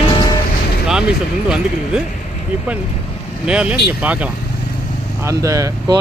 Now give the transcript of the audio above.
ராமேஸ்வரத்துலேருந்து வந்துக்கிறது. இப்போ நேர்லேயே நீங்கள் பார்க்கலாம். அந்த.